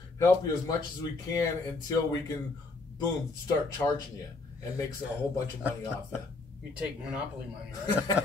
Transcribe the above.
Help you as much as we can until we can, boom, start charging you and makes a whole bunch of money off you. You take Monopoly money, right?